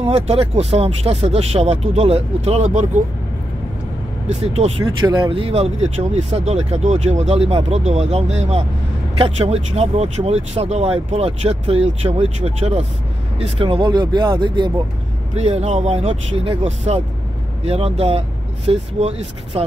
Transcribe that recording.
Eto, rekao sam vam šta se dešava tu dole u Trelleborgu. Mislim, to su jučer najavljivali, vidjet ćemo mi sad dole kad dođemo da li ima brodova, da li nema. Kad ćemo ići na brod, ćemo ići sad ovaj 3:30 ili ćemo ići večeras. Iskreno volio bi ja da idemo prije na ovaj noći nego sad, jer onda se iskrca.